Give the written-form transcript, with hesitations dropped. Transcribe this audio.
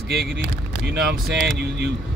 Giggity. You know what I'm saying? You.